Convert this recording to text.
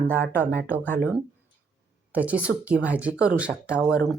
कांदा, टोमॅटो घालून त्याची सुकी भाजी करू शकता. वरून.